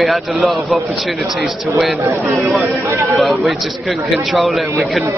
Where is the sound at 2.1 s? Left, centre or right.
Right.